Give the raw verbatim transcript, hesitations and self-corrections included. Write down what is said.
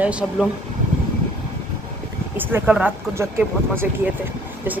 सब लोग, इसलिए कल रात को जग के बहुत मज़े किए थे। जैसे।